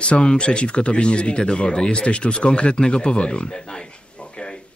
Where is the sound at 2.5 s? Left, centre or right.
Left.